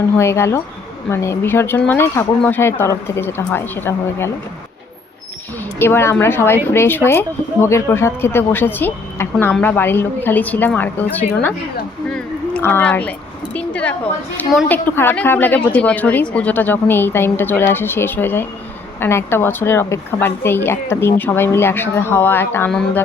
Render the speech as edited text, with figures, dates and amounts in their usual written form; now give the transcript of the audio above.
হয়ে গেল, মানে বিসর্জন মানে ঠাকুরমশাইয়ের তরফ থেকে যেটা হয় সেটা হয়ে গেল। এবার আমরা সবাই ফ্রেশ হয়ে ভোগের প্রসাদ খেতে বসেছি। এখন আমরা বাড়ির লোক খালি ছিলাম, আর কেউ ছিল না। আর তিনটে রাখো। মনটা একটু খারাপ খারাপ লাগে প্রতি বছরই পুজোটা যখন এই টাইমটা চলে আসে, শেষ হয়ে যায়। কারণ একটা বছরের অপেক্ষা, বাড়িতে এই একটা দিন সবাই মিলে একসাথে হওয়া, একটা আনন্দ।